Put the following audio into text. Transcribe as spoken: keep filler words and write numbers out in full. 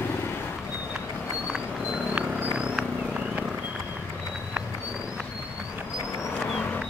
(no speech)